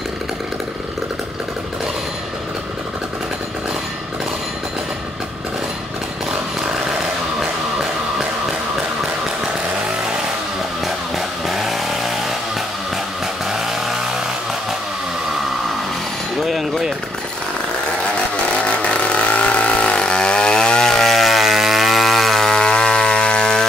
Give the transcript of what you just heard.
Goyang, goyang.